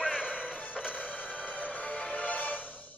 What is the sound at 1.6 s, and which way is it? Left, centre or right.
Music, left.